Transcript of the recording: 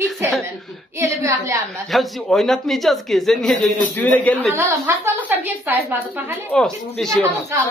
Hiç sevmem. Eli bir ama. Ya sizi oynatmayacağız ki. Sen niye düğüne gelmedin? Alalım hastalıktan bir zayıfladık bak hele. Olsun, bir şey olmaz.